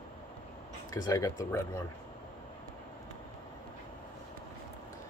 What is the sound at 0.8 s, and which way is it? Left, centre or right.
Speech, centre.